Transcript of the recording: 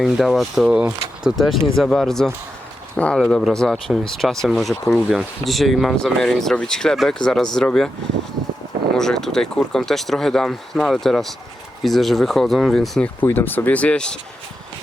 Im dała, to też nie za bardzo. No ale dobra, zobaczymy. Z czasem może polubią. Dzisiaj mam zamiar im zrobić chlebek, zaraz zrobię. Może tutaj kurkom też trochę dam, no ale teraz widzę, że wychodzą, więc niech pójdą sobie zjeść.